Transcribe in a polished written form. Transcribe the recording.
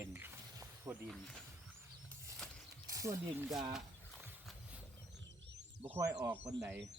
เป็นถั่วดิน ถั่วดินก็บ่ค่อยออกปานใด